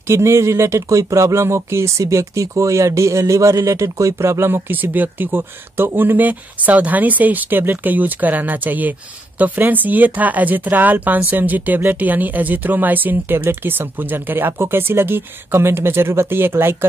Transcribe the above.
Kidney related कोई problem हो किसी व्यक्ति को या लीवर रिलेटेड कोई प्रॉब्लम हो किसी व्यक्ति को, तो उनमें सावधानी से इस टेबलेट का यूज कराना चाहिए। तो फ्रेंड्स ये था एजिथ्राल 500 mg tablet यानी एजिथ्रोमाइसिन टेबलेट की संपूर्ण जानकारी। आपको कैसी लगी कमेंट में जरूर बताइए, एक लाइक।